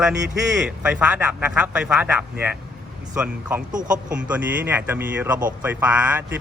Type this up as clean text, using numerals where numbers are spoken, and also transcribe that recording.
รณีที่ไฟฟ้าดับนะครับ ไฟฟ้าดับเนี่ยส่วนของตู้ควบคุมตัวนี้เนี่ยจะมีระบบไฟฟ้าที่